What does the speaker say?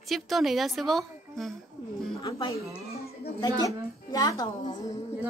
Chíp ꞌtôn đảy da sư báu? Ăn pay. Đảy chíp, dá tổ.